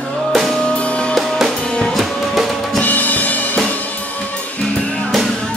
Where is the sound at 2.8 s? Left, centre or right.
Left.